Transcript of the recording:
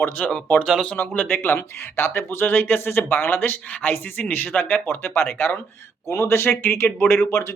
পর্যালোচনাগুলো দেখলাম, তাতে বোঝা যাইতেছে যে বাংলাদেশ আইসিসির নিষেধাজ্ঞায় পড়তে পারে। কারণ কোনো দেশের ক্রিকেট বোর্ডের উপর যদি